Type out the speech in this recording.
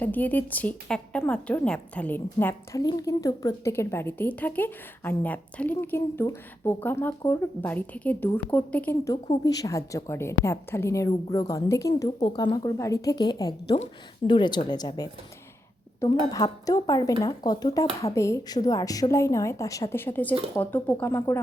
দিয়ে দিচ্ছি একটা মাত্র ন্যাপথালিন। ন্যাপথালিন কিন্তু প্রত্যেকের বাড়িতেই থাকে, আর ন্যাপথালিন কিন্তু পোকামাকড় বাড়ি থেকে দূর করতে কিন্তু খুবই সাহায্য করে। ন্যাপথালিনের উগ্র গন্ধে কিন্তু পোকামাকড় বাড়ি থেকে একদম দূরে চলে যাবে। তোমরা ভাবতেও পারবে না কতটা ভাবে শুধু আরশোলাই নয়, তার সাথে সাথে যে কত পোকামাকড়।